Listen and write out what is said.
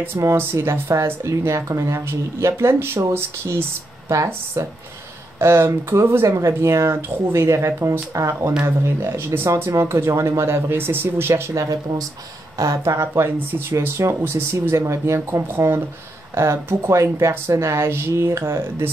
C'est la phase lunaire comme énergie. Il y a plein de choses qui se passent que vous aimeriez bien trouver des réponses à en avril. J'ai le sentiment que durant le mois d'avril, c'est si vous cherchez la réponse par rapport à une situation ou c'est si vous aimeriez bien comprendre pourquoi une personne a agi de